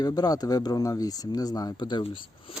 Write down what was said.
Вибирати, вибрав на 8, не знаю, подивлюсь.